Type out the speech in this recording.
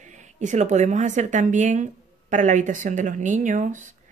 Y se lo podemos hacer también para la habitación de los niños.